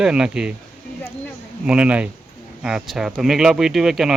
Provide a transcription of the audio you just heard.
নাকি? জানি না ভাই। মনে নাই? আচ্ছা, তো মেঘলা আপু ইউটিউবে কেন?